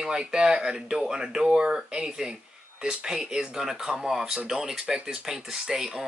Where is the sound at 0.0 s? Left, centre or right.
Centre.